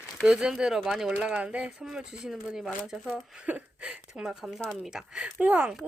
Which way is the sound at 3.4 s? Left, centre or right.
Right.